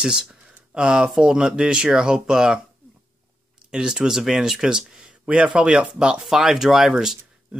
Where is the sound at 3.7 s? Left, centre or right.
Centre.